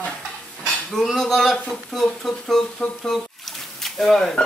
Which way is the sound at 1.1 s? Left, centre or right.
Centre.